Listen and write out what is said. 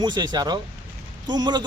మూసేశారు. తూముల.